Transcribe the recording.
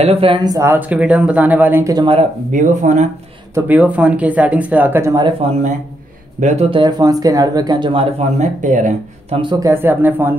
Hello friends, आज के video में बताने वाले हैं कि जो हमारा वीवो फ़ोन है तो वीवो फ़ोन की सेटिंग्स पे आकर जो हमारे फ़ोन में ब्लूटूथ एयरफोन्स के नेटवर्क हैं जो हमारे फ़ोन में पेयर हैं, तो हम उसको कैसे अपने फ़ोन।